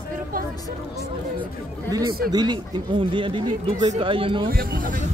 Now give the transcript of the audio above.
Dili, dili, oh, dili, dili, dugay kaayo no.